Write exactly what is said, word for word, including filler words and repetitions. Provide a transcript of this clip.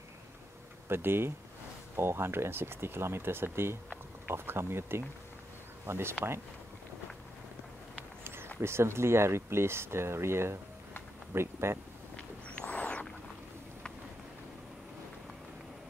per day or hundred and sixty kilometers a day of commuting on this bike. Recently, I replaced the rear brake pad.